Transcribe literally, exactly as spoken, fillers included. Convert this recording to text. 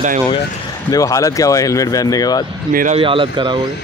Time हो गया। देखो हालत क्या हुआ है हेलमेट पहनने के बाद, मेरा भी हालत ख़राब हो गया।